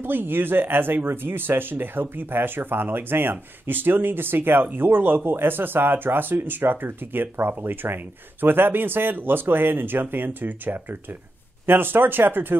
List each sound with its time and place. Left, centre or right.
0.0 s speech: right